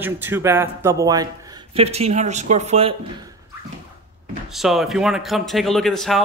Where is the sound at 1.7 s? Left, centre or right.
Right.